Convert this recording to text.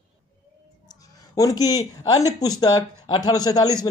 उनकी अन्य पुस्तक 1847 में।